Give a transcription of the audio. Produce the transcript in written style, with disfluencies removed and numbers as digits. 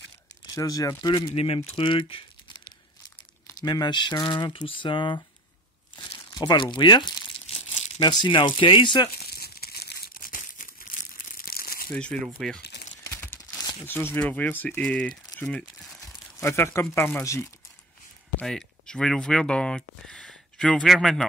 Ça, j'ai un peu les mêmes trucs. Même machin, tout ça. On va l'ouvrir. Merci Nowcase. Et je vais l'ouvrir. Bien sûr, je vais l'ouvrir. Et je mets... On va faire comme par magie. Allez, je vais l'ouvrir dans... Je vais ouvrir maintenant.